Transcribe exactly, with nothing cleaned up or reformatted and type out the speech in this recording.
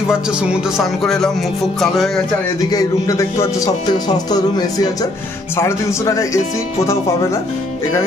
পাচ্ছ সমুদ্র স্নান করে এলাম, মুখ ফুক কালো হয়ে গেছে। আর এদিকে এই রুমটা দেখতে পাচ্ছ সব থেকে সস্তা রুম, এসি আছে, সাড়ে তিনশো টাকায় এসি কোথাও পাবে না এখানে।